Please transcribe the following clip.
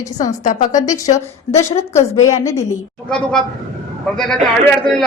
संस्थापक अध्यक्ष दशरथ कसबे यांनी दिली. सुखादुखात प्रत्येकाच्या अडीअडचणीला.